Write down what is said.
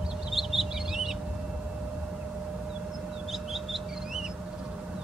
(no speech)